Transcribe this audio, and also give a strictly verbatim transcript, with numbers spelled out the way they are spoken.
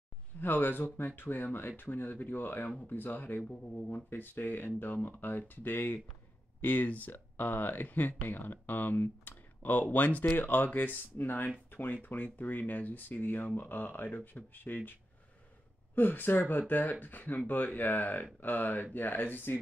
Hello guys, welcome back to um, to another video. I am hoping you all had a one face day, and um uh today is uh hang on um uh, Wednesday, August ninth, twenty twenty-three, and as you see the um uh item shop change. Sorry about that, but yeah, uh yeah, as you see.